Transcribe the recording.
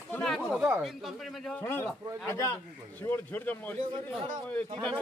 ଶୁଣ ଆଜ୍ଞା, ସେ ଗୋଟେ ଝିଅଟେ ମରିଛି।